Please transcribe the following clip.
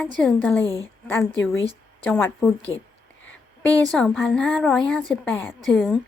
เชิงทะเล ตันติวิท จังหวัดภูเก็ต ปี 2558 ถึง